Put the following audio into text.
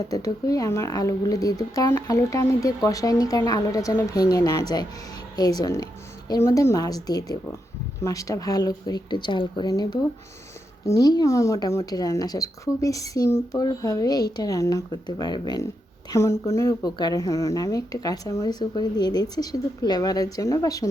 ততটুকুই আমার আলুগুলো দিয়ে দেবো, কারণ আলুটা আমি দিয়ে কষাইনি, কারণ আলুটা যেন ভেঙে না যায় এই জন্যে। এর মধ্যে মাছ দিয়ে দেবো। মাছটা ভালো করে একটু জাল করে নেব, নিয়ে আমার মোটামুটি রান্না শেষ। খুবই সিম্পলভাবে এইটা রান্না করতে পারবেন, তেমন কোনো উপকার হলো না। আমি একটু কাঁচামরিচ উপরে দিয়ে দিচ্ছি শুধু ফ্লেভারের জন্য বা।